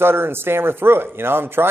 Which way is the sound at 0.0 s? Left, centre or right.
Right.